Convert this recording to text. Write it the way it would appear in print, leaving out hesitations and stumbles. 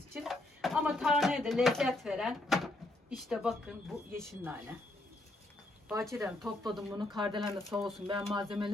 İçin. Ama tarhanaya da lezzet veren işte bakın bu yeşil nane. Bahçeden topladım bunu. Kardelen de sağ olsun, ben malzemeleri